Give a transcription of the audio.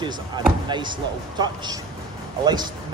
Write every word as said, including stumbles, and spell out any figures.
Is a nice little touch, a nice.